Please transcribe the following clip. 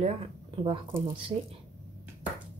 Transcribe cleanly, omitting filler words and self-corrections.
On va recommencer.